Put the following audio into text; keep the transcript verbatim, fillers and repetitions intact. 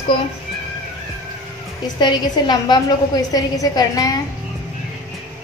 को इस तरीके से लंबा हम लोगों को इस तरीके से करना है।